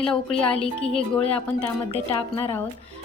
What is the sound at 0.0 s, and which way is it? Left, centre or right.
Speech, centre.